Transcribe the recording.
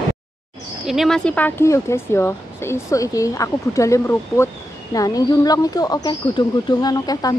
Ini masih pagi yo guys yo. Seisuk iki aku budale meruput. Nah, ning Yuen Long iki akeh godhong-godhongan, akeh.